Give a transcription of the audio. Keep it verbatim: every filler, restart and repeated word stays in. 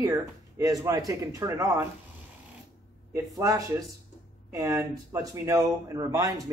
Here is when I take and turn it on, it flashes and lets me know and reminds me.